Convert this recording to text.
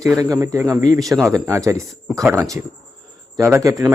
Steering committee അംഗം V Viswanathan ആചാരി ഉദ്ഘാടനം ചെയ്തു. ജാഥ ക്യാപ്റ്റൻ.